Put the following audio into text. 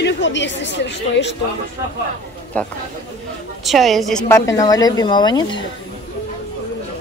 Телефон есть, если что, и что? Так, чая здесь папиного любимого нет.